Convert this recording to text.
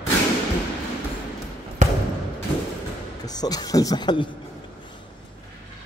كسرت المحل.